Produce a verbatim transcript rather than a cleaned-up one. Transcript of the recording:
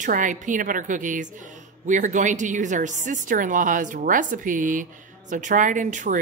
Try peanut butter cookies. We are going to use our sister-in-law's recipe, so tried and true.